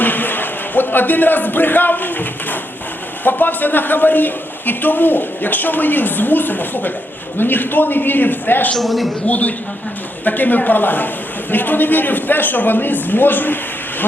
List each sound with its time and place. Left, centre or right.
0.0 s speech: left
8.8 s a man's voice: centre
9.2 s a man's voice: left